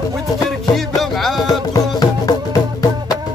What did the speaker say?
وتكركيبه مع الدروج.